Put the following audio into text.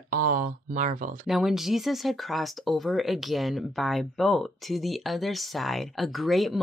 All marveled. Now when Jesus had crossed over again by boat to the other side, a great